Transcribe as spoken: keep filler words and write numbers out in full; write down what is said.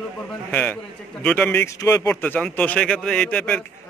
হ্যাঁ, দুইটা মিক্সড করে পড়তে চান, তো সেক্ষেত্রে এই টাইপের।